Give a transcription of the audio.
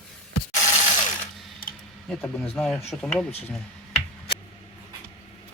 Я тебе не знаю, що там робиться з ним.